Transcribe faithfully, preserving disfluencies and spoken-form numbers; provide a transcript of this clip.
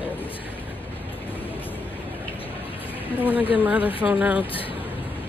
I don't want to get my other phone out.